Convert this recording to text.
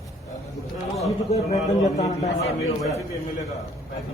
కుట్రలు, సీటుకే ప్రయత్నం చేస్తానంటారు. మీరు వైసీపీ ఎమ్మెల్యేగా.